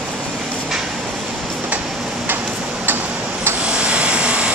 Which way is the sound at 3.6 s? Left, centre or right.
Right.